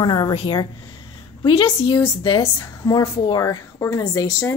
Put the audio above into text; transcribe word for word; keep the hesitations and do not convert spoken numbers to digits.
Corner over here. We just use this more for organization.